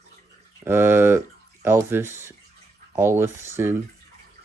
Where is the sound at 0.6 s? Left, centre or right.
Centre.